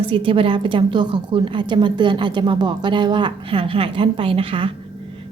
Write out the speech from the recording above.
สิทธิ์เทวดาประจำตัวของคุณอาจจะมาเตือนอาจจะมาบอกก็ได้ว่าห่างหายท่านไปนะคะ